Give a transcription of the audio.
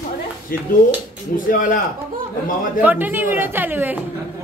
सिद्धू मुसेवाला मामा. Photo नहीं, video चालू है.